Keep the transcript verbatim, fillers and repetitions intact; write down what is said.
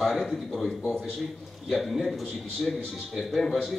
Απαραίτητη προϋπόθεση για την έκδοση της έγκρισης επέμβασης.